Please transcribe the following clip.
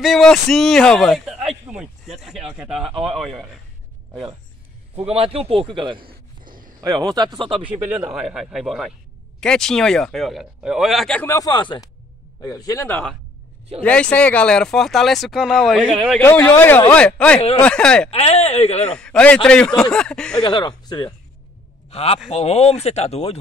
Bem assim, rapaz. Ai, mãe. Olha, olha, galera. Olha, galera. Fuga mais que um pouco, galera. Olha, vou soltar o bichinho pra ele andar. Vai, vai, vai embora, vai. Quietinho aí, ó. Aí, ó, galera. Olha, quer comer alface. Aí, galera, deixa ele andar. E é isso aí, galera. Fortalece o canal aí. Olha, galera, então, olha, olha, olha, olha. Aí, galera. Olha aí, trem. Aí, galera, ó. Você vê. Rapaz, homem, você tá doido?